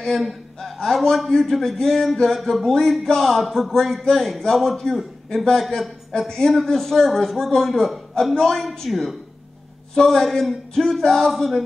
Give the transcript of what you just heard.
And I want you to begin to believe God for great things. I want you, in fact, at the end of this service, we're going to anoint you so that in 2000.